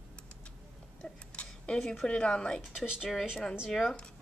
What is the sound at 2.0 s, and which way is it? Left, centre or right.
Speech, left.